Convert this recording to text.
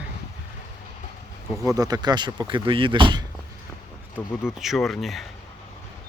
Погода така, що поки доїдеш, то будуть чорні.